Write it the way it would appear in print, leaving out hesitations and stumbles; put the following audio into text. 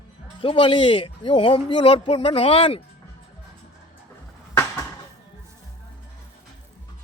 คือบ่ลี่อยู่ห่มอยู่รถพุ่นมันฮ้อน